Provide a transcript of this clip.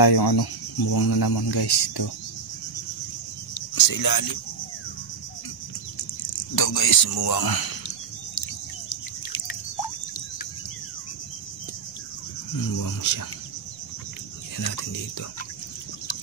Yung ano, muwang na naman guys ito. Sa ilalim. Ito guys, muwang. Muwang siya. Yan natin dito.